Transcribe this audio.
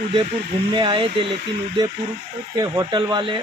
उदयपुर घूमने आए थे, लेकिन उदयपुर के होटल वाले।